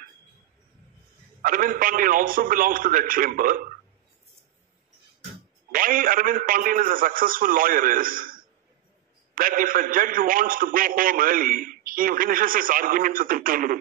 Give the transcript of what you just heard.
Aravind Pandian also belongs to that chamber. Why Aravind Pandian is a successful lawyer is that if a judge wants to go home early, he finishes his arguments within 2 minutes.